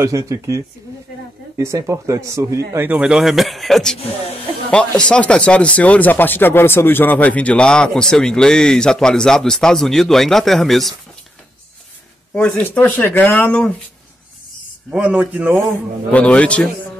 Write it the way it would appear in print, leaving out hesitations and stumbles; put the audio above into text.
A gente aqui. Isso é importante, sorrir ainda é o melhor remédio. Ó, só os senhoras e senhores, a partir de agora o seu Luiz Jonas vai vir de lá com seu inglês atualizado dos Estados Unidos, à Inglaterra mesmo. Pois estou chegando. Boa noite de novo. Boa noite.